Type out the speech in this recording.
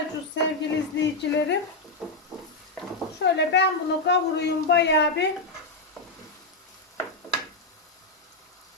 Sevgili izleyicilerim. Şöyle ben bunu kavurayım bayağı bir.